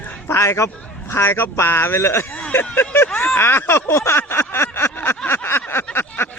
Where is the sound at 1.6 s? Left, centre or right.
Left.